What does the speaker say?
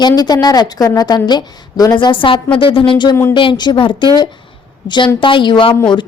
यांनी त्यांना राजकारणात आणले. 2007मध्ये धनंजय मुंडे यांची भारतीय जनता युवा मोर्चा.